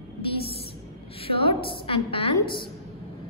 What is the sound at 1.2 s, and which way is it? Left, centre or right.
A woman's voice, left.